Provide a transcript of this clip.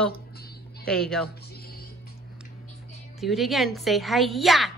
Oh, there you go. Do it again. Say hi-ya.